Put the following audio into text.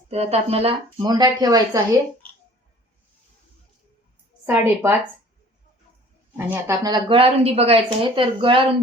तर आता आपल्याला मोंढा ठेवायचा आहे 5.5. आणि आता आपल्याला गळा रुंदी बघायचं आहे. तर गळा रुंदी.